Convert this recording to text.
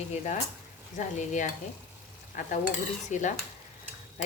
ही डाळ झालेली आहे. आता उघडीच हिला.